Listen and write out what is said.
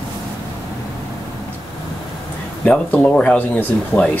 Now that the lower housing is in place,